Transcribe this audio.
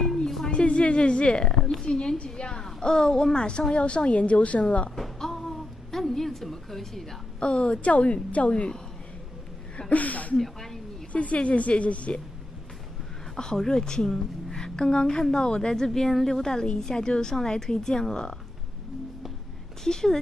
谢谢谢谢。你几年级呀？我马上要上研究生了。哦，那你念什么科系的？教育教育。漂亮小姐，欢迎你。谢谢谢谢谢谢。哦，好热情！刚刚看到我在这边溜达了一下，就上来推荐了。T 恤的。